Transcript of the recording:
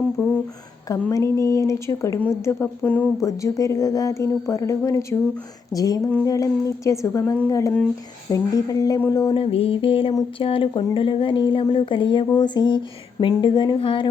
పంపు కమ్మని నేయనుచు కడుముద్ద పప్పును బొజ్జు పెరుగగా తిను పొరలుగొనుచు జయమంగళం నిత్య శుభమంగళం. వెండి పళ్ళెములోన వేయివేల ముత్యాలు కొండలుగా నీలములు కలియబోసి మెండుగను హారం.